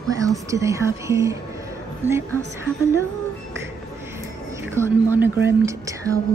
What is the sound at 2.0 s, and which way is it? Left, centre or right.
Speech, centre.